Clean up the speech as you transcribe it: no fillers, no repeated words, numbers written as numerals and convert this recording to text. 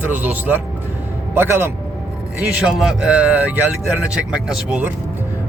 Dostlar. Bakalım inşallah geldiklerine çekmek nasip olur.